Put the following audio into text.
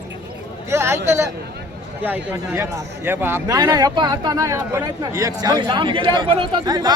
ते ऐकायला, ते ऐकायला. नाही नाही, आता नाही, बोलायच नाही. मग लांब गेल्यावर बनवता तुम्ही.